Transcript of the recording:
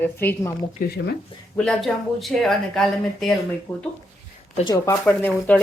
ફ્રીજમાં મૂક્યું છે મેં. ગુલાબજાંબુ છે અને કાલે મેં તેલ મૂક્યું હતું. તો જો પાપડને હું તળી.